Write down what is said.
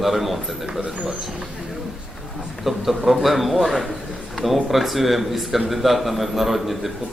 На ремонти не передбачено. Тобто проблем море, тому працюємо із кандидатами в народні депутати.